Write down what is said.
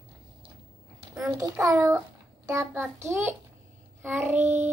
Nanti kalau udah pagi hari.